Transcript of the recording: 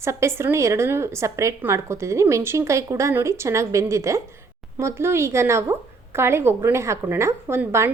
ಸಪ್ಪೆಸರು ಎರಡನ್ನೂ ಸಪ್ರೇಟ್ ಮಾಡ್ಕೋತಿದ್ದೀನಿ. ಮೆಣಸಿನ್ಕಾಯಿ ಕೂಡ ನೋಡಿ ಚೆನ್ನಾಗಿ ಬೆಂದಿದೆ. ಮೊದಲು ಈಗ ನಾವು ಕಾಳಿಗೆ ಒಗ್ಗರಣೆ ಹಾಕೋಣ. ಒಂದು ಬಾಣಲೆ.